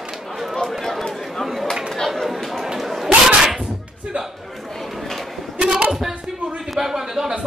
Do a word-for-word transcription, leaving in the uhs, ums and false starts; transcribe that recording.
One night, sit down. You know, most times people read the Bible and they don't understand.